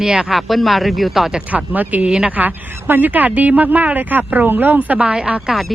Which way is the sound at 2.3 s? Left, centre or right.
Right.